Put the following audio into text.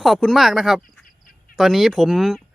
ขอบคุณมากนะครับ ตอนนี้ผม